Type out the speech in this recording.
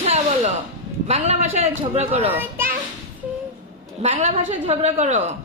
হ্যাঁ বলো, বাংলা ভাষায় ঝগড়া করো, বাংলা ভাষায় ঝগড়া করো।